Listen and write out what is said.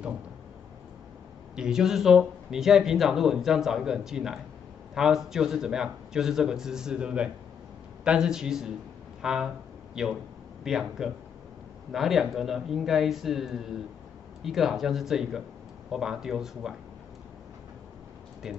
动的。也就是说，你现在平常如果你这样找一个人进来，他就是怎么样，就是这个姿势，对不对？但是其实它有两个，哪两个呢？应该是一个好像是这一个，我把它丢出来，点。